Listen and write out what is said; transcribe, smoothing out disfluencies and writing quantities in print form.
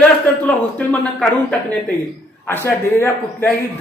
तर तुला हॉस्टेलमधनं काढून टाकण्यात येईल, अशा दिलेल्या कुठल्याही.